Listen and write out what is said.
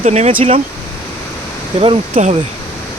তো নেমেছিলাম, এবার উঠতে হবে।